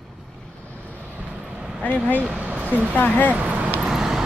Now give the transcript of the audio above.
अरे भाई चिंता है।